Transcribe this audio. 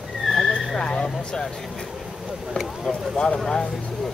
I will try. Almost accident. Bottom line, Lisa.